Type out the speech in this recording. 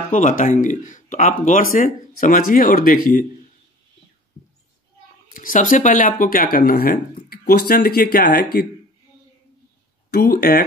आपको बताएंगे, तो आप गौर से समझिए और देखिए। सबसे पहले आपको क्या करना है, क्वेश्चन देखिए क्या है कि 2x।